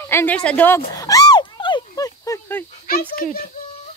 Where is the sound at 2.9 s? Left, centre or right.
Left.